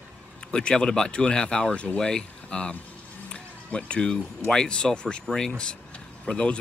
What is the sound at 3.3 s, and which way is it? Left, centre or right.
Music, left.